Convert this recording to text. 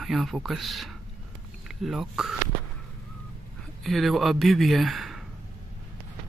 यहाँ focus lock, ये देखो अभी भी है।